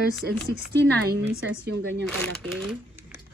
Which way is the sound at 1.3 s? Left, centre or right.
Right.